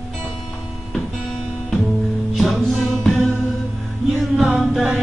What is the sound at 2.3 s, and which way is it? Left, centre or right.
Music, centre.